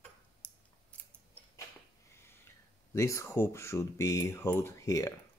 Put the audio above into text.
This hoop should be held here.